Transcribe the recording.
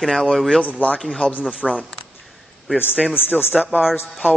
And alloy wheels with locking hubs in the front. We have stainless steel step bars, power.